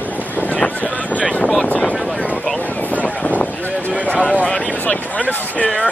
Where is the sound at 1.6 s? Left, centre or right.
Left.